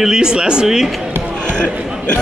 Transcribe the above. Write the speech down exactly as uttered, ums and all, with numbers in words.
Released last week.